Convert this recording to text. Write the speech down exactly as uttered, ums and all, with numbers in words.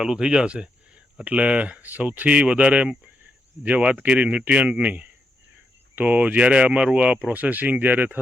ચાલુ થઈ જશે. એટલે સૌથી વધારે જે વાત કરી ન્યુટ્રિયન્ટની, તો જ્યારે અમારું આ પ્રોસેસિંગ જ્યારે થશે.